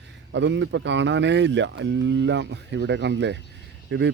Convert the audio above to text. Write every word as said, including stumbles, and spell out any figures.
അതൊന്നും ഇപ്പോൾ കാണാനേ ഇല്ല. എല്ലാം ഇവിടെ കണ്ടില്ലേ ഇത്.